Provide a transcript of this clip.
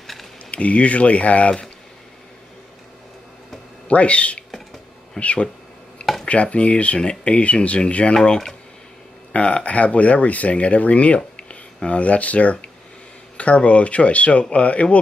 You usually have rice. That's what Japanese and Asians in general have with everything at every meal. That's their carbo of choice. So it will